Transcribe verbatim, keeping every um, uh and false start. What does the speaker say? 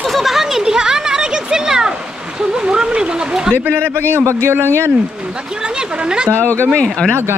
Kusog hangin diha ana ra gyud sila. Sumo mura mo ni mga buang. Di pila rin paging bagyo lang yan. Bagyo lang yan pero na Tao kami. Ah, naga.